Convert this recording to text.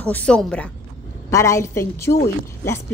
Bajo sombra. Para el Feng Shui, las